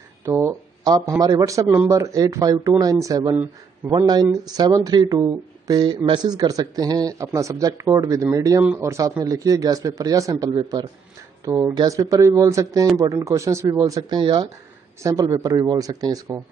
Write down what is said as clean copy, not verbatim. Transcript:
तो आप हमारे व्हाट्सएप नंबर 8529719732 पे मैसेज कर सकते हैं अपना subject code with medium और साथ में लिखिए गैस पेपर या सैम्पल पेपर। तो गैस पेपर भी बोल सकते हैं, इंपॉर्टेंट क्वेश्चंस भी बोल सकते हैं या सैम्पल पेपर भी बोल सकते हैं इसको।